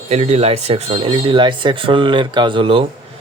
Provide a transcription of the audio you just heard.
LED light section. LED light সেকশনের কাজ হলো